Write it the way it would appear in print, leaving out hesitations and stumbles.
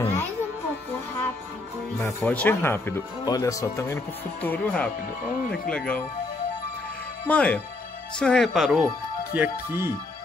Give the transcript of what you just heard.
Mais um pouco rápido. Mas pode ir rápido. Olha só, estamos indo pro futuro rápido. Olha que legal. Maia, você reparou que aqui